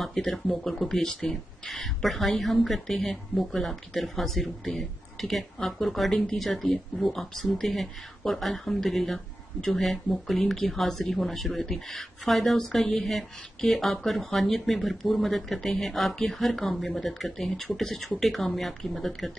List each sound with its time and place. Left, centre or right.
0.0 s speech: centre